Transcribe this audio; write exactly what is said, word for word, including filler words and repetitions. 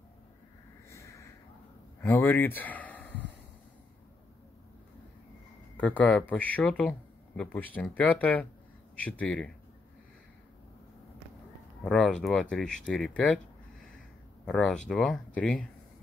Говорит, какая по счету, допустим, пятая, четыре. Раз, два, три, четыре, пять. Раз, два, три.